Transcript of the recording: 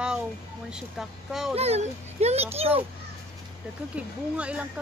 Mo siya kakao. Kakao. Daghan kay bunga ilang.